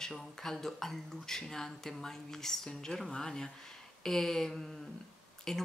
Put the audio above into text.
Faceva un caldo allucinante mai visto in Germania e non